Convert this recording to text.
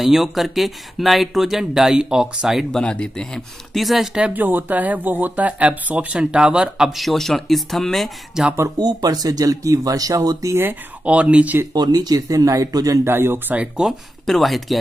संयोग करके nitrogen dioxide बना देते हैं। तीसरा स्टेप जो होता है वो होता है एब्सॉर्प्शन टावर, अवशोषण स्तंभ में, जहां पर ऊपर से जल की वर्षा होती है और नीचे से नाइट्रोजन डाइऑक्साइड को प्रवाहित किया।